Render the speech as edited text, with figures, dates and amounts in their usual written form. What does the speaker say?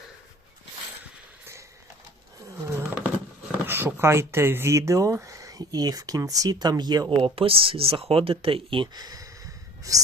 Шукайте відео, і в кінці там є опис. Заходите і